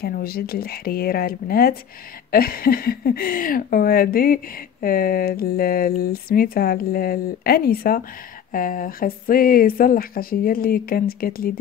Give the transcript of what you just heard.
كنوجد الحريره البنات. وهذه سميتها الانسة خصيصا لحقاش هي اللي كانت قالت لي.